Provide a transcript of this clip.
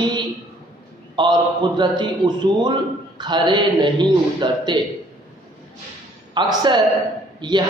और कुदरती उसूल खरे नहीं उतरते। अक्सर ये।